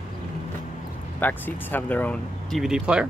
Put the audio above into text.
Back seats have their own DVD player.